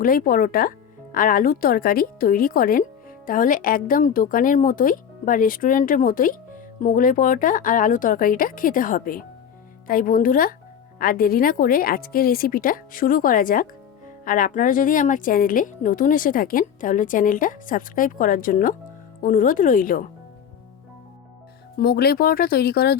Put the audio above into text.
মোগলাই পরোটা আর আলুর তরকারি তৈরি করেন, তাহলে একদম দোকানের মতোই বা রেস্টুরেন্টের মতোই মোগলাই পরোটা আর আলু তরকারিটা খেতে হবে। তাই বন্ধুরা, আর দেরি না করে আজকের রেসিপিটা শুরু করা যাক। আর আপনারা যদি আমার চ্যানেলে নতুন এসে থাকেন, তাহলে চ্যানেলটা সাবস্ক্রাইব করার জন্য অনুরোধ রইল। মোগলাই পরোটা তৈরি করার